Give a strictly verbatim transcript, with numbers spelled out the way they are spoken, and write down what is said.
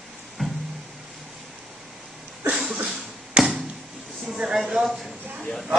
See the red dot?